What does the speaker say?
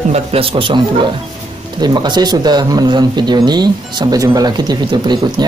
1402. Terima kasih sudah menonton video ini. Sampai jumpa lagi di video berikutnya.